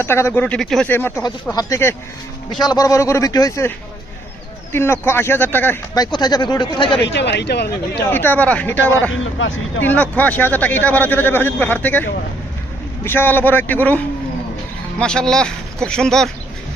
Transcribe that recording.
টাকাতে গরুটি বিক্রি হয়েছে। এই মাত্র হযরতপুর হাট থেকে বিশাল বড় বড় গরু বিক্রি হয়েছে 3,80,000 টাকায়। ভাই, কোথায় যাবে গরুটি? কোথায় যাবে? ইটাবাড়া, ইটাবাড়া। 3,80,000 টাকা ইটাবাড়া চলে যাবে হযরতপুর হাট থেকে। বিশাল বড় একটি গরু, মাশাআল্লাহ, খুব সুন্দর।